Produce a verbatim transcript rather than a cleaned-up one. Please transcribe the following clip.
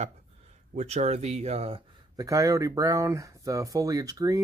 Which are the, uh, the Coyote Brown, the Foliage Green,